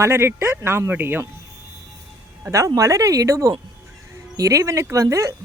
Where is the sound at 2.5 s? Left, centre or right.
Right.